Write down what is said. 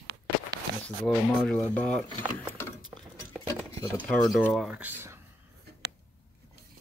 This is the little module I bought for the power door locks.